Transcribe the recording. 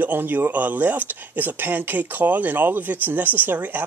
On your left is a pancake card and all of its necessary